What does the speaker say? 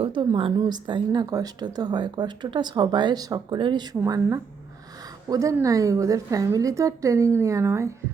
তো মানুষ, তাই না? কষ্ট তো হয়, কষ্টটা সবাই সকলেরই সমান না। ওদের নাই, ওদের ফ্যামিলি তো আর ট্রেনিং নেওয়া নয়।